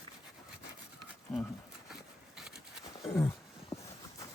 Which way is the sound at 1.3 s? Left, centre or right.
Centre.